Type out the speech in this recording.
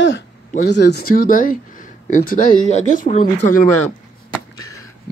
Like I said, it's Tuesday, and today I guess we're going to be talking about